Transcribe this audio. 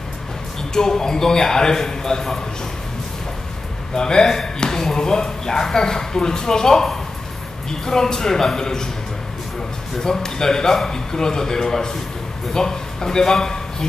이쪽 엉덩이 아래 부분까지만 가주시면 돼요. 그 다음에 이쪽 무릎은 약간 각도를 틀어서 미끄럼틀을 만들어 주시는 거예요. 미끄럼틀. 그래서 이 다리가 미끄러져 내려갈 수 있도록. 그래서 상대방